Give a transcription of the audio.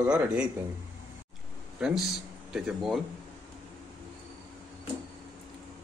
Ready అయిపోయింది. Friends, take a bowl.